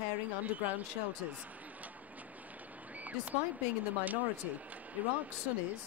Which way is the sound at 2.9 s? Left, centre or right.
Right.